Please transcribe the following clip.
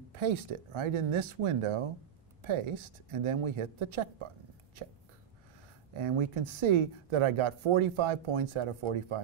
Paste it right in this window, paste, and then we hit the check button, check. And we can see that I got 45 points out of 45.